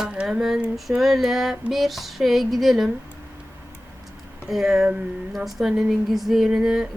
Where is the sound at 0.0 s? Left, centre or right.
Centre.